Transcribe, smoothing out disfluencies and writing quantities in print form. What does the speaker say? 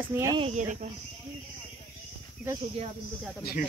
नहीं है ये देखो। 10 हो गया, अब इनको ज्यादा मत।